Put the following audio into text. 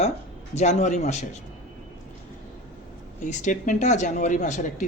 জানুয়ারি মাসের এই স্টেটমেন্টটা, জানুয়ারি মাসের একটি।